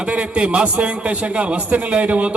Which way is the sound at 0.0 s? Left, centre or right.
Right.